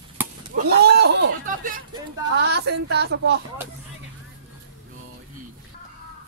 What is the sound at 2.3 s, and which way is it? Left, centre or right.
Speech, right.